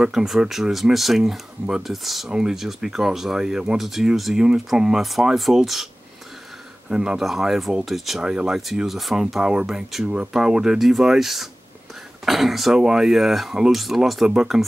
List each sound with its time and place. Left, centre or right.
0.0 s speech: centre
6.9 s speech: centre
10.0 s speech: centre